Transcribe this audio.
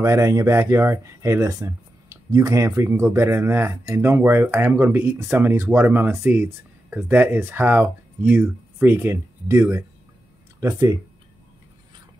Right out in your backyard. Hey, listen, you can't freaking go better than that. And don't worry, I am going to be eating some of these watermelon seeds because that is how you freaking do it. Let's see.